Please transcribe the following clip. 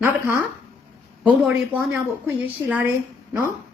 နောက်တစ်ခါဂုဏ်တော်တွေပွားများဖို့အခွင့်အရေးရှိလာတယ်နော်။